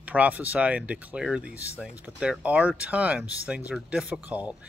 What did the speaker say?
Prophesy and declare these things. But there are times things are difficult.